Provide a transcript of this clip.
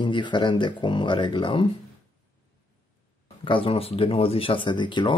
Indiferent de cum reglăm, în cazul nostru de 96 de kΩ.